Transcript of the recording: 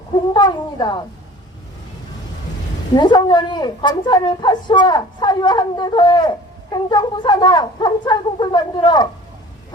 공보입니다. 윤석열이 검찰을 파쇼와 사유한 데 더해 행정부 산하 경찰국을 만들어.